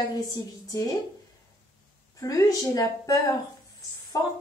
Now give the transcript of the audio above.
L'agressivité, plus j'ai la peur.